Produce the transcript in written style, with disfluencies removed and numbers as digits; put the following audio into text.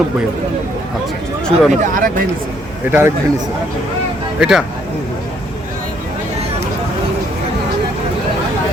90। আচ্ছা, 94। আরেক ভাই নিছে। এটা আরেক ভাই নিছে। এটা।